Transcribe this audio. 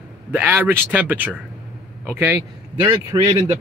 The average temperature, okay? They're creating the